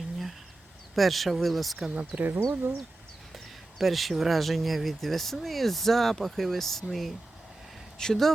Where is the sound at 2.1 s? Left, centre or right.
Right.